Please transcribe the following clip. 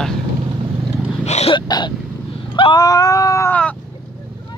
Ah!